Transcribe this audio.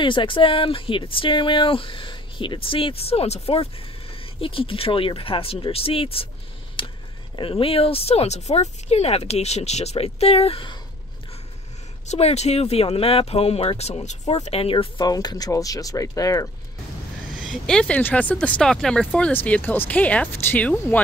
SiriusXM, heated steering wheel, heated seats, so on and so forth. You can control your passenger seats and wheels, so on and so forth. Your navigation's just right there. So where to, view on the map, home, work, so on and so forth, and your phone controls just right there. If interested, the stock number for this vehicle is KF21.